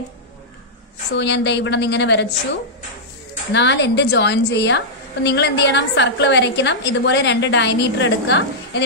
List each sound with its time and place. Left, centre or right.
1.1 s a woman's voice: left
3.5 s a woman's voice: left